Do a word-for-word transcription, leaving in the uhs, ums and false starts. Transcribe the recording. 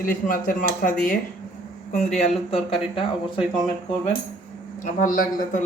ইলিশ মাছের মাথা দিয়ে কুঁদরি আলুর তরকারিটা অবশ্যই কমেন্ট করবেন, আর ভালো লাগলে তো।